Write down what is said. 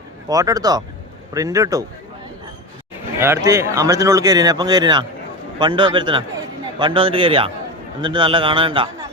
Photo എടുത്തോ, print കിട്ടു. അടുത്ത് അമ്പലത്തിന്റെ ഉള്ളിൽ കയറിനാ? എപ്പം കയറിനാ? പണ്ട് വരുത്തനാ? പണ്ട് വന്നിട്ട് കയറിയാ? എന്നിട്ട് നല്ല കാണാനുണ്ടാ?